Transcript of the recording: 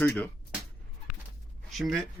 Şuydu. Şimdi